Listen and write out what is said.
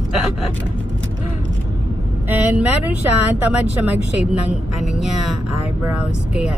And meron siya, tamad siya mag-shave ng ano niya, eyebrows. Kaya